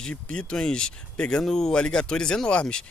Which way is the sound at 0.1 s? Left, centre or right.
Centre.